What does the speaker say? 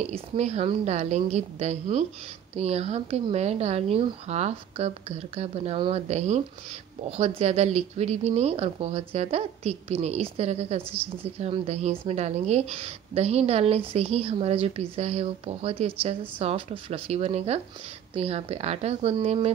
इसमें हम डालेंगे दही। तो यहाँ पे मैं डाल रही हूँ हाफ कप घर का बना हुआ दही। बहुत ज़्यादा लिक्विड भी नहीं और बहुत ज़्यादा थिक भी नहीं, इस तरह का कंसिस्टेंसी का हम दही इसमें डालेंगे। दही डालने से ही हमारा जो पिज़्ज़ा है वो बहुत ही अच्छा सा सॉफ्ट और फ्लफ़ी बनेगा। तो यहाँ पे आटा गूंदने में।